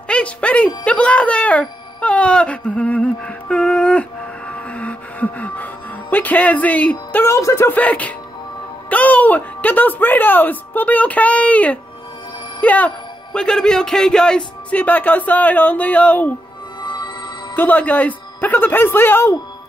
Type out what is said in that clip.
H, Freddy, you belong there! We can't see! The ropes are too thick! Go! Get those burritos! We'll be okay! Yeah, we're gonna be okay, guys. See you back outside on Leo. Good luck, guys. Pick up the pace, Leo!